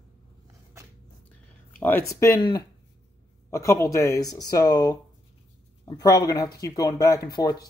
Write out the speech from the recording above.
It's been a couple days, so I'm probably going to have to keep going back and forth.